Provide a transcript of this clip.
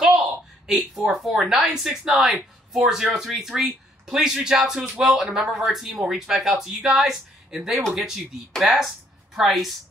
Call 844-969-4033. Please reach out to us, Will, and a member of our team will reach back out to you guys, and they will get you the best price.